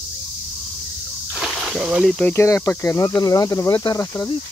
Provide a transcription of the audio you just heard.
Cabalito, ahí quieres para que no te lo levanten los boletas arrastradito.